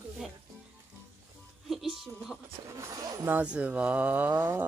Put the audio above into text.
まずは。